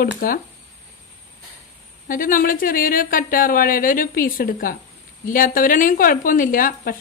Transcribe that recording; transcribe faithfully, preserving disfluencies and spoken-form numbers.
കൊടുക്കുക. എന്നിട്ട് നമ്മൾ ചെറിയൊരു കറ്റാർവാഴയുടെ ഒരു പീസ് എടുക്കുക. ഇല്ലാത്തവരാണെങ്കിൽ കുഴപ്പമൊന്നുമില്ല. പക്ഷെ.